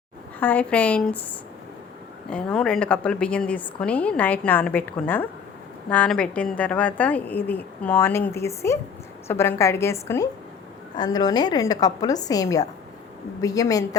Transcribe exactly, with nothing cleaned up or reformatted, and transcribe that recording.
Hi friends, నేను రెండు కప్పులు బియ్యం తీసుకుని నైట్ నానబెట్టుకున్నా. నానబెట్టిన తర్వాత ఇది మార్నింగ్ తీసి శుభ్రంగా కడిగేసుకుని అందులోనే రెండు కప్పులు సేమియా, బియ్యం ఎంత.